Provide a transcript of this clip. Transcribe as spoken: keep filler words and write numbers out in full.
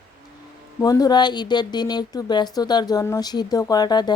বন্ধুরা, ঈদের দিন একটু ব্যস্ততার জন্য সিদ্ধ করাটা।